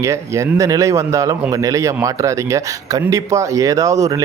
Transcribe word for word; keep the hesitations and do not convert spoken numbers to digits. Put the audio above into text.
எந்த நிலை வந்தாலும் உங்கள் நிலையை மாற்றாதீங்க. கண்டிப்பாக ஏதாவது ஒரு நிலை.